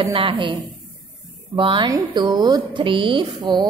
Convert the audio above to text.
करना है। 1 2 3 4।